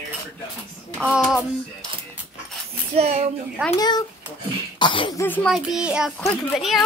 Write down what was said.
So I know this might be a quick video.